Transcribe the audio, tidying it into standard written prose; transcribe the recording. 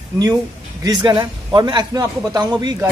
New Grease gun है। और मैं एक्चुअली आपको बताऊंगा भी।